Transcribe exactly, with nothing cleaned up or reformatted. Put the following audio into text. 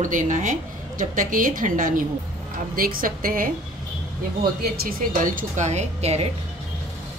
देना है जब तक ये ठंडा नहीं हो। आप देख सकते हैं ये बहुत ही अच्छी से गल चुका है कैरेट।